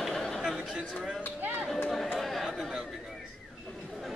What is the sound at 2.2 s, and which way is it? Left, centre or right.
Chatter, centre.